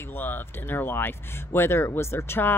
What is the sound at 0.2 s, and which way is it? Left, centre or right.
Speech, left.